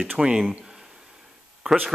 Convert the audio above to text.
Between Chris.